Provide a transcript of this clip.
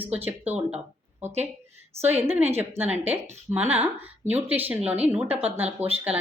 చెప్తూ ఉంటాం. Okay. So ఎందుకు నేను చెప్తున్నానంటే మన న్యూట్రిషన్లోని 114 పోషకాలు.